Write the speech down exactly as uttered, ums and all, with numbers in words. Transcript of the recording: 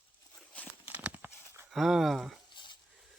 હા.